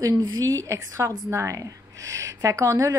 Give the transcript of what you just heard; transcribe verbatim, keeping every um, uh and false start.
Une vie extraordinaire. Fait qu'on a le